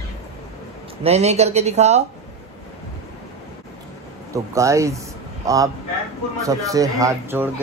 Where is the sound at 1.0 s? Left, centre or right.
Right.